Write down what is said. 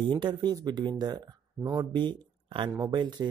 The interface between the NodeB and mobile station.